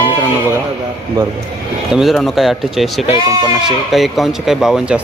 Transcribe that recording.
मित्रांनो बघा, बरोबर. तर मित्रांनो, काही 4800, काही 4900, काही 5100, काही 5200.